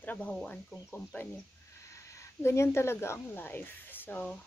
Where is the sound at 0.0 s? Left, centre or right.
Left.